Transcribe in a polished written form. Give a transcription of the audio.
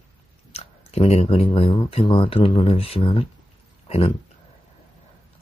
김민재를 그린가요? 펜과 하트를 눌러주시면은 펜은.